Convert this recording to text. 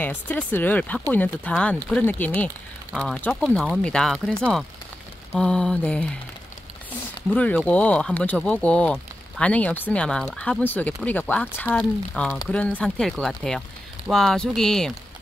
스트레스를 받고 있는 듯한 그런 느낌이 조금 나옵니다. 그래서 네, 물을 요거 한번 줘보고 반응이 없으면 아마 화분 속에 뿌리가 꽉 찬 그런 상태일 것 같아요. 와, 저기.